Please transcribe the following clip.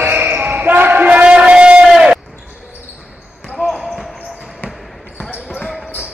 Tak jest!